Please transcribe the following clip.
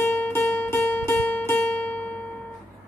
(no speech)